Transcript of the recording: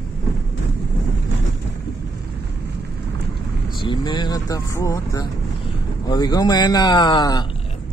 Σήμερα τα φώτα. Οδηγούμε ένα.